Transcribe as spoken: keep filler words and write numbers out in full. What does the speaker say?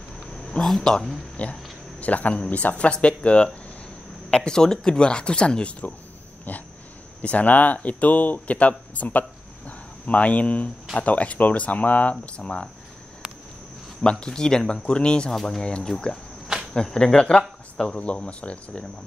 Nonton ya, silahkan bisa flashback ke episode ke dua ratusan justru ya. Di sana itu kita sempat main atau explore bersama bersama Bang Kiki dan Bang Kurni sama Bang Yayan juga. Eh, ada yang gerak-gerak. Astagfirullahaladzim.